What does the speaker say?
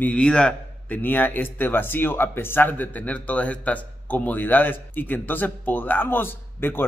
Mi vida tenía este vacío a pesar de tener todas estas comodidades, y que entonces podamos de